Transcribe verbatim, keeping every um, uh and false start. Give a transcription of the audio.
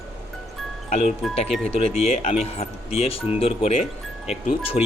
আলুর পুরটাকে ভেতরে দিয়ে আমি হাত দিয়ে সুন্দর করে একটু ছড়িয়ে।